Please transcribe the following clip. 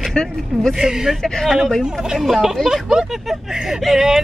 Busog na siya. Ano ba yung patang laway ko? And